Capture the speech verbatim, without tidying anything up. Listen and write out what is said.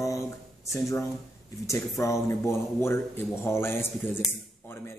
Frog syndrome. If you take a frog in boiling water, it will haul ass because it's an automatic.